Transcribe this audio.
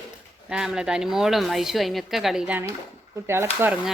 നമ്മളെ തനിമോളും ഐഷു അയിമൊക്കെ കളിയിലാണ്. കുട്ടികളൊക്കെ ഉറങ്ങുക.